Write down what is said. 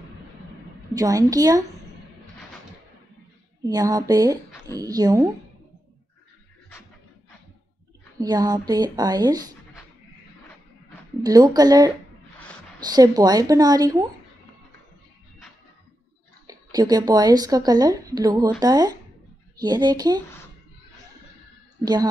Join किया, यहाँ पे यूं, यहाँ पे eyes, blue colour से बॉय बना रही हूँ क्योंकि बॉयज़ का कलर ब्लू होता है। ये देखें, यहाँ।